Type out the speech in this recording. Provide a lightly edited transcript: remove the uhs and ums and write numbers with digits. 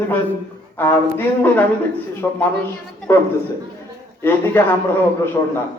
দিবেন। আর দিন দিন আমি দেখছি সব মানুষ কমতেছে, এইদিকে আমরাও অগ্রসর না।